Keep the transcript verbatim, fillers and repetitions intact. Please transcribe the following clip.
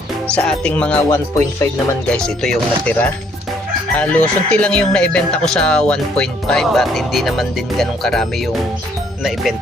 Sa ating mga one point five naman guys, ito yung natira. Halos unti lang yung naibenta ko sa one point five at hindi naman din ganun karami yung naibenta.